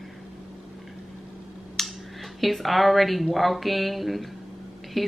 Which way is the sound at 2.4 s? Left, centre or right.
Centre.